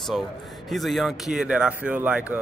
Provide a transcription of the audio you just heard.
So he's a young kid that I feel like